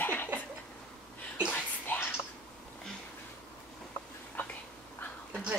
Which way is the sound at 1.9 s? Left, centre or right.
Left.